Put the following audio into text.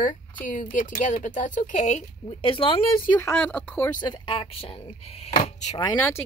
To get together, but that's okay. As long as you have a course of action. Try not to